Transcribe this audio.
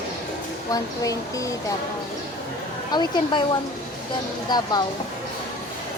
120 Davao. Ah, we can buy one then Davao.